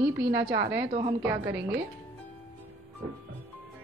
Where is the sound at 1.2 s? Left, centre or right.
Centre.